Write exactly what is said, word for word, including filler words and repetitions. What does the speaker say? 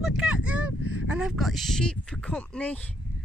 Look at them! And I've got sheep for company.